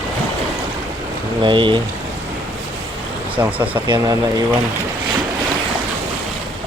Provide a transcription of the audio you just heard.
May isang sasakyan na naiwan.